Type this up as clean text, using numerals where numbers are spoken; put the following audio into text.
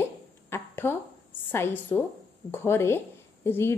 8 ସାଇସୋ ଘରେ।